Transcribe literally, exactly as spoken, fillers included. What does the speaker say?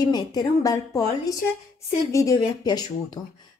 Di mettere un bel pollice se il video vi è piaciuto.